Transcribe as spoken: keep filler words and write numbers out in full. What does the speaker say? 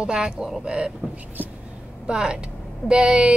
Back a little bit. But they